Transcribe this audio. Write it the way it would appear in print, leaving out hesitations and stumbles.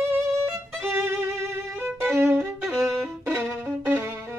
(no speech)